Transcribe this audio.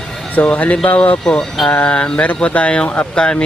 So halimbawa po, meron po tayong upcoming